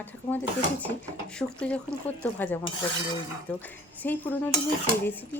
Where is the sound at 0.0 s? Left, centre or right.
Centre.